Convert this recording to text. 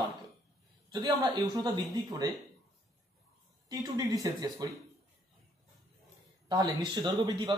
যদি আমরা এই উষ্ণতা বৃদ্ধি করে T2 degree Celsius করি, তাহলে নিশ্চয়ই দৈর্ঘ্য বৃদ্ধি পাবে।